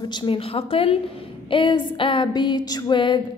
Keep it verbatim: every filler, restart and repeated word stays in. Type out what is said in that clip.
Which mean حقل، is a beach with.